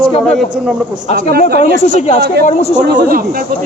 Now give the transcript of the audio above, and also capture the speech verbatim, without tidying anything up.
লড়াইয়ের জন্য আমরা প্রস্তুত। আজকে আপনার কর্মসূচি কি? আজকে কর্মসূচি কর্মসূচি কি?